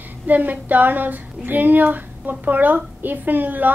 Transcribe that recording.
The McDonald's, Junior Porto, Ethan.